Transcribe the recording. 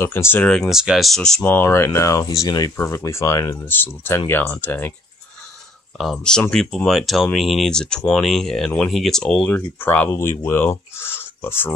So considering this guy's so small right now, he's going to be perfectly fine in this little 10-gallon tank. Some people might tell me he needs a 20, and when he gets older, he probably will. But for